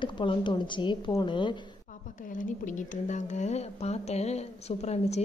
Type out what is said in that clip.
போகலான்னு தோணுச்சு, போனேன். பாப்பாக்கு இளநீ பிடுங்கிட்டு இருந்தாங்க. பார்த்தேன், சூப்பராக இருந்துச்சு.